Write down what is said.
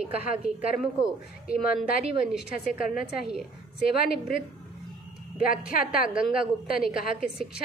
कहा कि कर्म को ईमानदारी व निष्ठा से करना चाहिए। सेवानिवृत्त व्याख्याता गंगा गुप्ता ने कहा कि शिक्षा।